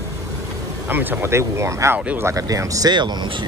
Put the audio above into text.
I'm talking about they warm out. It was like a damn sale on them shit.